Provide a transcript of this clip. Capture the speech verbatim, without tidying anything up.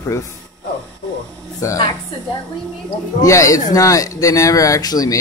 Proof. Oh, cool. So Accidentally made to be yeah, it's not. They never actually made.